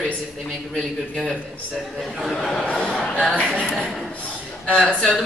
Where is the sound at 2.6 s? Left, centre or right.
Left.